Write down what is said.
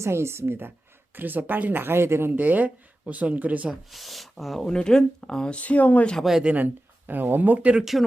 상이 있습니다. 그래서 빨리 나가야 되는데 우선 그래서 오늘은 수영을 잡아야 되는 원목대로 키우는.